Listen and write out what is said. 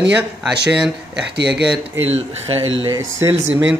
عشان احتياجات ال cells من.